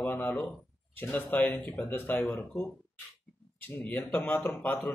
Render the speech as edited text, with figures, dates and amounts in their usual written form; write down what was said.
రవాణాలో చిన్న స్థాయి నుంచి పెద్ద స్థాయి వరకు ఎంత మాత్రం పాత్ర.